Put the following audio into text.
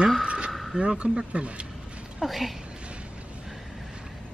Yeah, I'll come back tomorrow. Okay.